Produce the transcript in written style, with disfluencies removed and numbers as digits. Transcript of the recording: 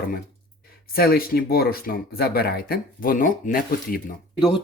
Все лишнє борошно забирайте, воно не потрібно.